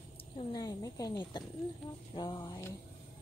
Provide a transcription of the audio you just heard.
Hôm nay mấy cây này tỉnh hết rồi.